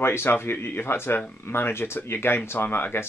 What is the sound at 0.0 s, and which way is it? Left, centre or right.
Speech, left.